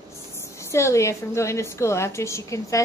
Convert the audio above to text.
Sylvia from going to school after she confessed.